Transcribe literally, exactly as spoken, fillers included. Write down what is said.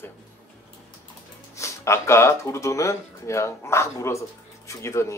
아까 도르도는 그냥 막 물어서 죽이더니.